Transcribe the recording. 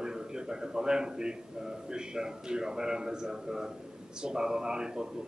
Lévő képeket a lenti, frissen újra berendezett szobában állítottuk.